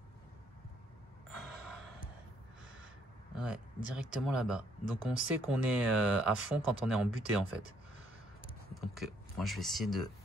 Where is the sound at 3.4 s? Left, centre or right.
Centre.